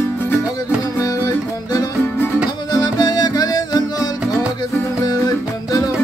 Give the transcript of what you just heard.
Coge tu sombrero y póntelo. Vamos a la playa, calienta el sol. Coge tu sombrero y póntelo.